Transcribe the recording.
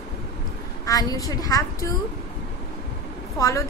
And you should have to follow